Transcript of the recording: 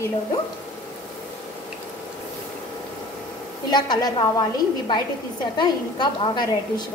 ఇలా కలర్ రావాలి. ఇవి బయట తీసాక ఇంకా బాగా రెడ్డిష్గా.